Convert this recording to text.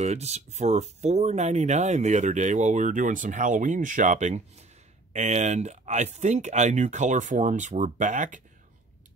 Goods for $4.99 the other day while we were doing some Halloween shopping, and I think I knew Colorforms were back.